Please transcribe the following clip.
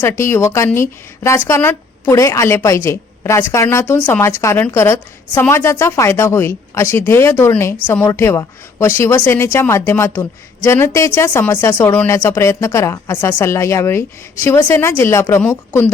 साठी युवकांनी राजकारणात पुढे आले पाहिजे. राजकारणातून समाजकारण करत समाजाचा फायदा होईल अशी ध्येय धोरणे समोर ठेवा व शिवसेनेच्या माध्यमातून जनतेच्या समस्या सोडवण्याचा प्रयत्न करा, असा सल्ला यावेळी शिवसेना जिल्हाप्रमुख कुंदन.